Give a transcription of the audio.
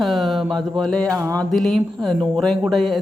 അതുപോലെ ആദിലയും നൂറയും കൂടെ.